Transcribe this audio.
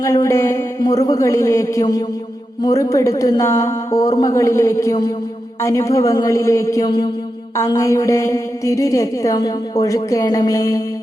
ഞങ്ങളുടെ മുറിവുകളിലേക്കും മുറിപ്പെടുത്തുന്ന ഓർമ്മകളിലേക്കും അനുഭവങ്ങളിലേക്കും അങ്ങയുടെ തിരുരക്തം ഒഴുക്കേണമേ.